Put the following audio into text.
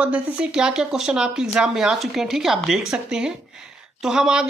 पद्धति से क्या क्या क्वेश्चन आपके एग्जाम में आ चुके हैं, ठीक है, आप देख सकते हैं। तो हम आगे।